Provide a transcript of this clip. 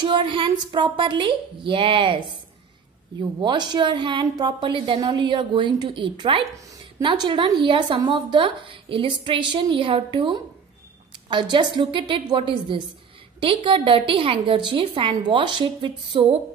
Your hands properly? Yes. You wash your hand properly, then only you are going to eat, right? Now children, here are some of the illustration. You have to just look at it. What is this? Take a dirty handkerchief and wash it with soap.